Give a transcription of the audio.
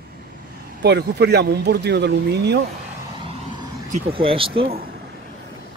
Poi recuperiamo un bordino d'alluminio tipo questo.